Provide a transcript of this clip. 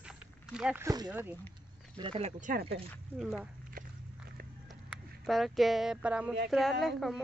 Ya subió, dijo. Mírate la cuchara, pero. Va. Para mostrarles cómo.